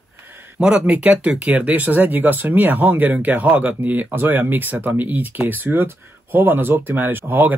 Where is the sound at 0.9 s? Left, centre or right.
Right.